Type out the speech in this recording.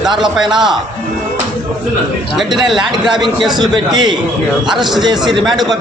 దారులపైన వెంటనే land grabbing కేసులు పెట్టి అరెస్ట్ చేసి రిమాండ్.